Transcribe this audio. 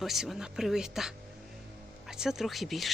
Ось вона привита. А ця трохи більше.